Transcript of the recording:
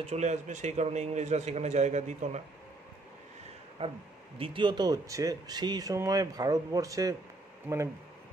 চলে আসবে, সেই কারণে ইংরেজরা সেখানে জায়গা দিত না। আর দ্বিতীয়ত হচ্ছে সেই সময় ভারতবর্ষে মানে।